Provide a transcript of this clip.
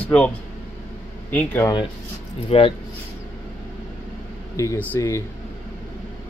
Spilled ink on it. In fact, you can see.